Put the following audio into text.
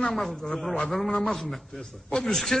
Να μάθω τώρα, προλαβαίνουμε να μάθουμε. Όποιος ξέρει.